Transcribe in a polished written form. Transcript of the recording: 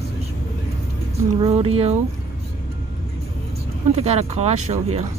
Rodeo. I think they got a car show here.